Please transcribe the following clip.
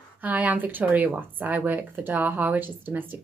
Hi, I'm Victoria Watts. I work for DAHA, which is the Domestic